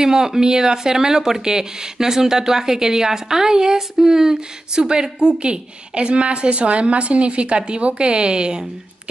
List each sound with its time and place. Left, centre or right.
0.0 s speech: centre